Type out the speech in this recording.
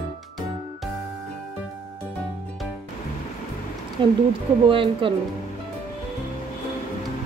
दूध को बॉयल कर लो।